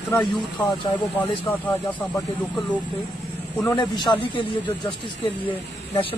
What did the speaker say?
जितना यूथ था, चाहे वो कॉलेज का था या सांबा के लोकल लोग थे, उन्होंने वैशाली के लिए, जो जस्टिस के लिए नेशनल।